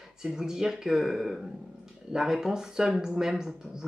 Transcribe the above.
C'est de vous dire que la réponse, seul vous-même, vous